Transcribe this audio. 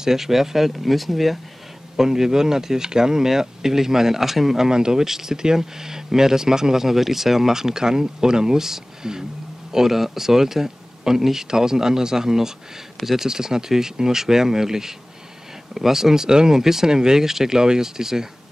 Sehr schwer fällt, müssen wir. Und wir würden natürlich gern mehr, ich will mal den Achim Amandowitsch zitieren, mehr das machen, was man wirklich selber machen kann oder muss oder sollte und nicht tausend andere Sachen noch. Bis jetzt ist das natürlich nur schwer möglich. Was uns irgendwo ein bisschen im Wege steht, glaube ich, ist diese